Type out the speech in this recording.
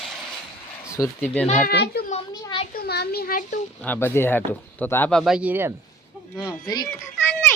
સુરતીબેન હાટું. હાટુ, મમ્મી હાટુ, મામી હાટુ. આ બધે હાટું. તો આપા બાકી રહ્યા ને. જરીક.